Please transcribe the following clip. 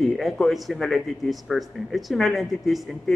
Echo HTML entities first name. HTML entities in